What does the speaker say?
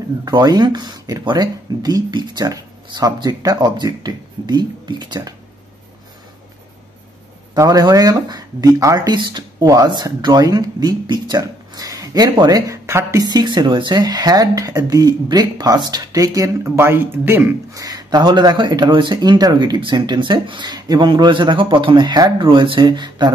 Drawing, এরপরে the picture, সাবজেক্টটা অবজেক্টে, the picture. তাহলে হয়ে গেল the artist was drawing the picture. এরপরে 36-এ রয়েছে had the breakfast taken by them. তাহলে দেখো এটা রয়েছে ইন্টারোগেটিভ সেন্টেন্সে এবং রয়েছে দেখো প্রথমে হ্যাড রয়েছে, তার।